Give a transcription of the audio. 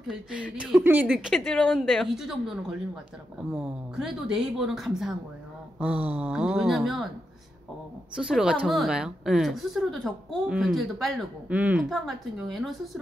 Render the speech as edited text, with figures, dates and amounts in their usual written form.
결제일이 돈이 늦게 들어온대요. 2주 정도는 걸리는 것 같더라고요. 어머. 그래도 네이버는 감사한 거예요. 아. 근데 왜냐면 수수료가 쿠팡은 적은가요? 네. 수수료도 적고 결제일도 빠르고 쿠팡 같은 경우에는 수수료.